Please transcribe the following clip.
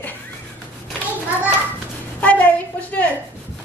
Hey, Mama. Hi, baby. What you doing?